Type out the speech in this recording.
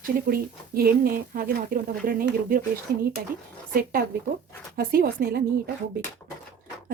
Chilli ಪುಡಿ, ಈ ಎಣ್ಣೆ, ಹಾಗೆ ನಾವು ಹಾಕಿರುವಂಥ ಒಗ್ಗರಣೆ ಈ ರುಬ್ಬಿರೋ ಪೇಸ್ಟ್ಗೆ ನೀಟಾಗಿ ಸೆಟ್ ಆಗಬೇಕು. ಹಸಿ ವಾಸನೆ ಎಲ್ಲ ನೀಟಾಗಿ ಹೋಗಬೇಕು.